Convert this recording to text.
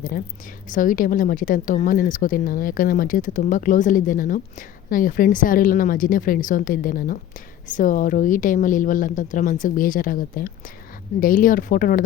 So ಈ ಟೈಮಲ್ಲಿ ನಮ್ಮ ಅಜ್ಜಿ ತುಂಬ ನೆನೆಸ್ಕೋತೀನಿ ನಾನು. ಯಾಕಂದರೆ ನಮ್ಮ ಅಜ್ಜಿ ಜೊತೆ ತುಂಬ ಕ್ಲೋಸಲ್ಲಿದ್ದೆ ನಾನು. ನನಗೆ ಫ್ರೆಂಡ್ಸ್ ಯಾರೂ ಇಲ್ಲ, ನಮ್ಮ ಅಜ್ಜಿನೇ ಫ್ರೆಂಡ್ಸು ಅಂತ ಇದ್ದೆ ನಾನು. ಸೊ ಅವರು ಈ ಟೈಮಲ್ಲಿ ಇಲ್ವಲ್ಲ ಅಂತ ಒಂಥರ ಮನ್ಸಿಗೆ ಬೇಜಾರಾಗುತ್ತೆ. ಡೈಲಿ ಅವ್ರ ಫೋಟೋ ನೋಡಿದಾಗ.